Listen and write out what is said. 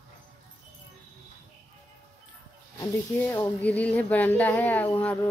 देखिए वो ग्रिल है, बरंडा है, वहाँ।